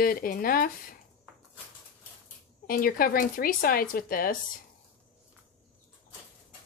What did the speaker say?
Good enough. And you're covering three sides with this.